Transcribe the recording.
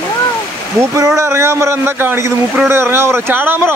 മൂപ്പരോട് ഇറങ്ങാൻ പറ. എന്താ കാണിക്കുന്നത്? മൂപ്പരോട് ഇറങ്ങാൻ പറ, ചാടാൻ പറ.